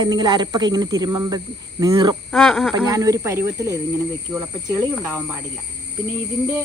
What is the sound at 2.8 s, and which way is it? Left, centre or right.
Speech, centre.